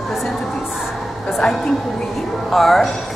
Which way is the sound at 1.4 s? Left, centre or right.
Centre.